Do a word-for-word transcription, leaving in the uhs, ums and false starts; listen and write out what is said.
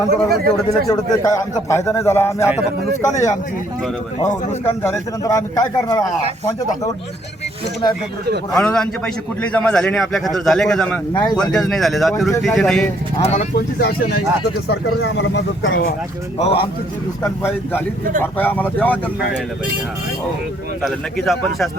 जेवढं दिलं तेवढं ते काय आमचा फायदा नाही झाला. आम्ही आता फक्त नुकसान आहे आमची. बरोबर. हो, नुकसान झाल्याच्या नंतर आम्ही काय करणार? आ- कोणत्या हातावर टिकून आहे, टिकून आहे? अनुदानचे पैसे कुठले जमा झाले नाही आपल्या खात्यावर? झाले का जमा? नाही झाले. कोणतेच नाही झाले. कोणतेच अतिवृष्टीचे नाही. आम्हाला कोणतीच आशा नाही. आता ते सरकारने आम्हाला मदत करावा. हो, आमची जी नुकसान भरपाई झाली ती भरपाई आम्हाला द्यावा त्यांना. द्यायला पाहिजे. हा. चालेल, नक्कीच आपण शासन.